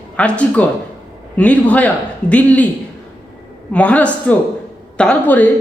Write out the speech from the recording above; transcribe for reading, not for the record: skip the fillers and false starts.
আরজিকর, নির্ভয়া, দিল্লি, মহারাষ্ট্র, তারপরে।